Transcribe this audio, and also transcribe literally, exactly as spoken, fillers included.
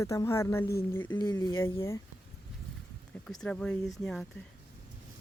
Там гарна лілія є. Якось треба її зняти.